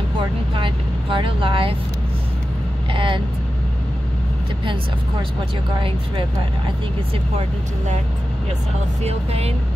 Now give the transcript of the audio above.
Important part of life, and depends, of course, what you're going through, but I think it's important to let yourself feel pain.